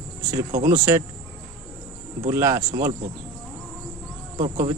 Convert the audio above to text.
Shri Phaganu ସେଠ, Burla, Sambalpur. ମୋର୍।